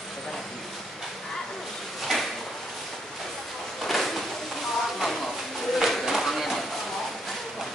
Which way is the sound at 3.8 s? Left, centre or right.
Centre.